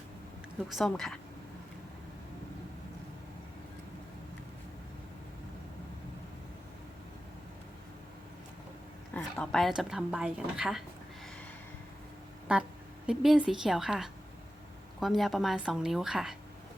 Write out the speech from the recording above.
ลูกส้มค่ะ ต่อไปเราจะมาทำใบกันนะคะ ตัดริบบิ้นสีเขียวค่ะ ความยาวประมาณ 2 นิ้วค่ะ